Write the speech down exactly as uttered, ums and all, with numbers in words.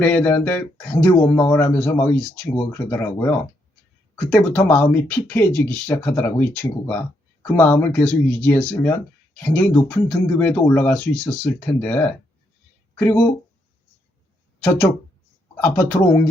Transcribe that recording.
해야 되는데 굉장히 원망을 하면서 막 이 친구가 그러더라고요. 그때부터 마음이 피폐해지기 시작하더라고요, 이 친구가. 그 마음을 계속 유지했으면 굉장히 높은 등급에도 올라갈 수 있었을 텐데. 그리고 저쪽 아파트로 옮기.